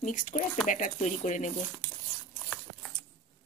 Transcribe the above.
Mixed করে একটা batter তৈরি করে নেব।